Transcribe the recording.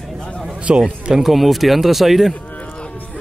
So, dann kommen wir auf die andere Seite.